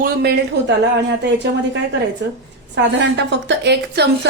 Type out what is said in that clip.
गूळ मेल्ट होत आला आणि आता याच्यामध्ये काय करायचं, साधारणतः फक्त 1 चमचा.